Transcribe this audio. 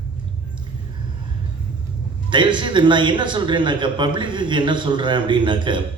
தயவுசெய்து நான் என்ன சொல்கிறேன்னாக்கா, பப்ளிக்குக்கு என்ன சொல்கிறேன் அப்படின்னாக்கா,